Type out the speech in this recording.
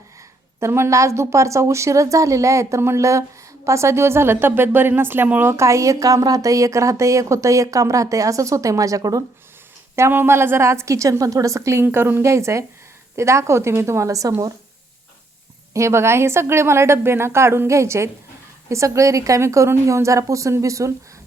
तर म्हणलं आज दुपारचा उशीरच झालेला आहे. तर म्हणलं 5-6 दिवस झालं तब्येत बरी नसल्यामुळं काय एक काम राहतं, एक राहतं, एक होतं, एक काम राहतं, असंच होतं आहे माझ्याकडून. त्यामुळं मला जरा आज किचन पण थोडंसं क्लीन करून घ्यायचं आहे. ते दाखवते मी तुम्हाला समोर. हे बघा, हे सगळे मला डब्बे ना काढून घ्यायचे आहेत. हे सगळे रिकामे करून घेऊन जरा पुसून बिसून.